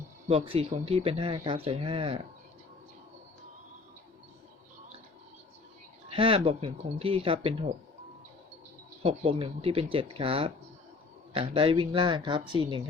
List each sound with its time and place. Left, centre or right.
0.3 s speech: right
6.1 s speech: right
9.0 s speech: right